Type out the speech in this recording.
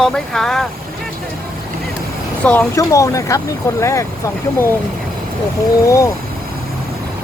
ไหมคะ2 ชั่วโมงนะครับ นี่คนแรก2 ชั่วโมง โอ้โห